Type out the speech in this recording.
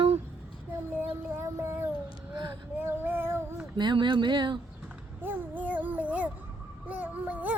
แมวแมวแมว